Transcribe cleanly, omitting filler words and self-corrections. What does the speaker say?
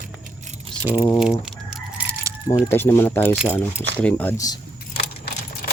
So monetize naman na tayo sa stream ads.